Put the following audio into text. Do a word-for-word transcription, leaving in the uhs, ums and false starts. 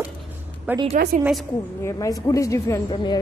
But it was in my school. My school is different from here.